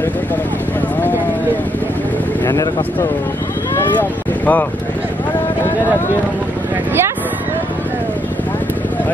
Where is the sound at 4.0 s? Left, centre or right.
Left.